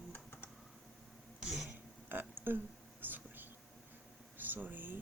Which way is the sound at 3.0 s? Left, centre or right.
Right.